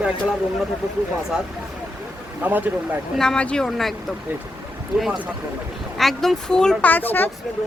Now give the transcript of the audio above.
এক কালার ওড়না থাকবে ফুল 5 হাত, নামাজের ওড়না একদম। নামাজি ওড়না একদম। এই যে, ফুল 5 হাত ওড়না কিন্তু। একদম ফুল 5 হাত।